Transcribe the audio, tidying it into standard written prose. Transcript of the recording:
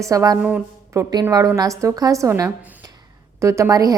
સવારનું પ્રોટીનવાળો નાસ્તો ખાશો ને તો તમારી